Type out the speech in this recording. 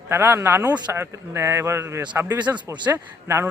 তারা নানুর এবার সাব ডিভিশন স্পোর্টসে নানুর।